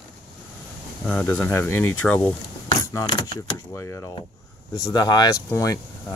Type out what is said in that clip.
Doesn't have any trouble. It's not in the shifter's way at all. This is the highest point.